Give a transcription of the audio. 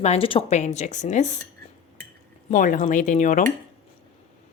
Bence çok beğeneceksiniz. Mor lahanayı deniyorum.